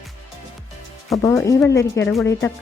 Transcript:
അപ്പോൾ ഈ വെള്ളരിക്കയുടെ കൂടെ ഈ